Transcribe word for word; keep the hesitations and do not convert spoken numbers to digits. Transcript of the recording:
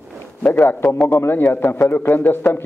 Megrágtam magam, lenyeltem, felöklendeztem.